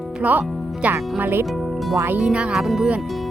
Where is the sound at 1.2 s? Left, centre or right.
Right.